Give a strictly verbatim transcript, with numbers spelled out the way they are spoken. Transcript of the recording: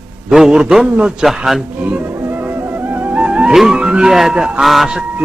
Dogrudan-da jahan giň. Hey dünýäde aşyk.